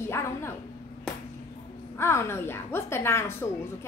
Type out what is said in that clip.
I don't know. I don't know, y'all. What's the dinosaurs, okay?